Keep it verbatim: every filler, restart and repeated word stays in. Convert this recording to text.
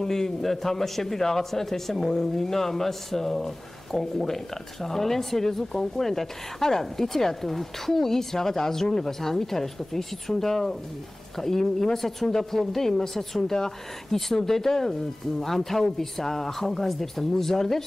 თამაშები რაღაცნაირად ესე მოევლინა ამას კონკურენტად რა. ძალიან სერიოზულ კონკურენტად. არა, იცი რა, თუ ის რაღაც აზროვნებას ანვითარებს, ისიც უნდა იმასაც უნდა ფლობდე, იმასაც უნდა იცნობდე და ამ თაობის ახალგაზრდებს და მოზარდებს.